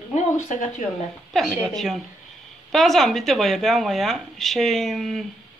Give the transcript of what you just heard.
Ne olursa katıyorum ben. Ben de katıyorum. Bazen bir de vaya ben vaya şey.